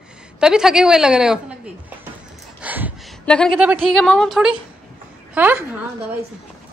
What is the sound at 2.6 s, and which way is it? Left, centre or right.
A woman's voice, centre.